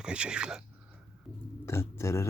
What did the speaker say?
Czekajcie chwilę.